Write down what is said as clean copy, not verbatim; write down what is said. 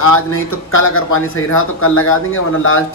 आज नहीं तो कल अगर पानी सही रहा तो कल लगा देंगे, वरना लास्ट।